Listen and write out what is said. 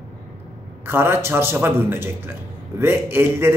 Kara çarşafa bürünecekler ve elleri